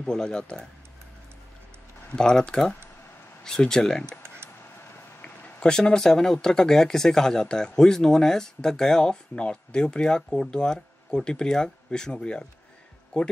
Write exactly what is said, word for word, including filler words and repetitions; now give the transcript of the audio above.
बोला जाता है, भारत का Switzerland. Question number seven है, उत्तर का गया किसे कहा जाता है? Who is known as the Gaya of north? Devprayag, Kotdwar, Kotiprayag, Vishnuprayag. Koti.